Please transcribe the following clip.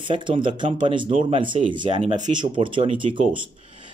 Effect on the company's normal sales، يعني ما فيش opportunity cost.